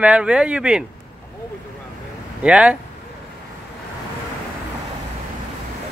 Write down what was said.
Man, where you been? I'm always around, man. Yeah?